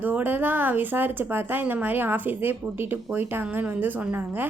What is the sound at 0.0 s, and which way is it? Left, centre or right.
A woman's voice, right.